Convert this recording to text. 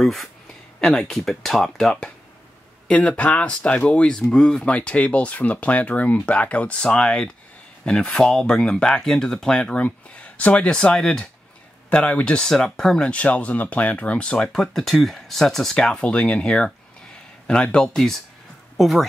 Roof, and I keep it topped up. In the past, I've always moved my tables from the plant room back outside, and in fall bring them back into the plant room. So I decided that I would just set up permanent shelves in the plant room. So I put the two sets of scaffolding in here, and I built these